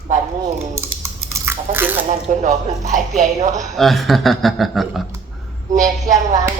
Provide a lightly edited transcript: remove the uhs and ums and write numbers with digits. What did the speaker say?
บัดนี้นี่ ถ้าบ่เห็นอันนั้นเพิ่นดอกเพิ่นปลายเปียเนาะ แม่เสี่ยงวาง